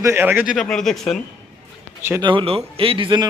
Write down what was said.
এর আগে যেটা আপনারা দেখছেন সেটা হলো এই ডিজাইনের।